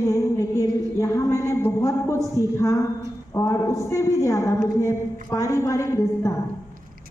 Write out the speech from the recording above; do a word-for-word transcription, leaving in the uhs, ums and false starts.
हैं, लेकिन यहाँ मैंने बहुत कुछ सीखा और उससे भी ज़्यादा मुझे पारिवारिक रिश्ता।